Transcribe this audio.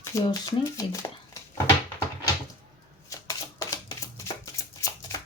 ಯೋಚನೆ ಇದೆ?